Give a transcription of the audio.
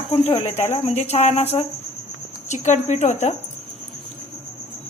टाकून ठेवलं त्याला, म्हणजे छान असं चिकन पीठ होतं.